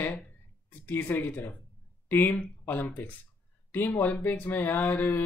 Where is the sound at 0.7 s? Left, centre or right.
Left.